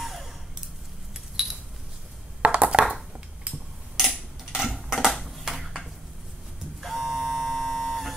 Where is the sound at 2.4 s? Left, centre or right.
Right.